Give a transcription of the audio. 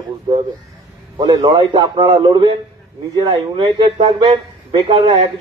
বুঝতে হবে। ফলে লড়াইটা আপনারা লড়বেন, নিজেরা ইউনাইটেড থাকবেন, বেকাররা এক।